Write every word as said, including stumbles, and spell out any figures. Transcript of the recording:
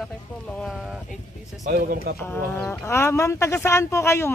Laki po, mga eight pieces. Ay, huwag kang makapakuha. Ah, ah, ma'am, taga saan po kayo?